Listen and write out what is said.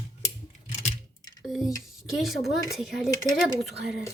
Gençler, bunun tekerlekleri bozuk herhalde.